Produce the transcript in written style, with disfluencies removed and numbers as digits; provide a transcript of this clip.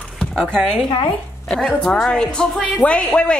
Okay. Okay. All right, let's push it. All right. Hopefully it's Wait.